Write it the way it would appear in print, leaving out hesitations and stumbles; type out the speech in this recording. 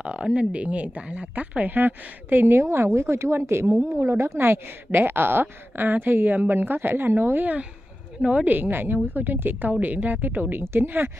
Ở nền điện hiện tại là cắt rồi ha. Thì nếu mà quý cô chú anh chị muốn mua lô đất này để ở thì mình có thể là nối điện lại nha quý cô chú anh chị, câu điện ra cái trụ điện chính ha.